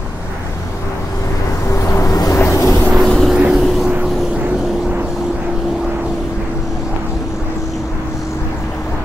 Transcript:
(no speech)